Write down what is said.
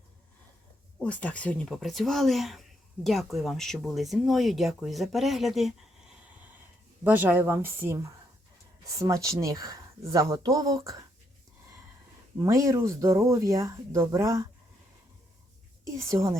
Ось так сьогодні попрацювали. Дякую вам, що були зі мною. Дякую за перегляди. Бажаю вам всім смачних заготовок, миру, здоров'я, добра і всього.